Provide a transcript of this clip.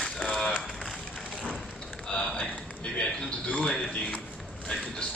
Maybe I couldn't do anything. I couldn't.